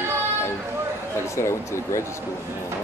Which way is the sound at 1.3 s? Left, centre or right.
Left.